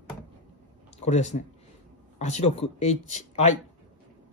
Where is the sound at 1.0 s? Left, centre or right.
Left.